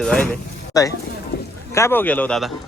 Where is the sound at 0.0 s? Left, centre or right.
Centre.